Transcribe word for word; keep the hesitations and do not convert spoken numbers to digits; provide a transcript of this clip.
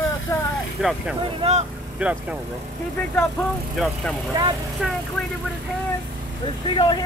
Outside. Get out the camera, bro. Cleaning up. Get out the camera, bro. He picked up poop. Get out the camera, bro. Got the tree and cleaned it with his hands. With his big old hands.